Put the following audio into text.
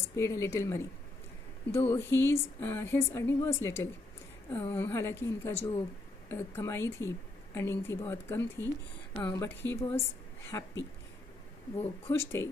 Paid a little money, though his earning was little. हालांकि इनका जो कमाई थी, अर्निंग थी, बहुत कम थी, but he was happy, वो खुश थे।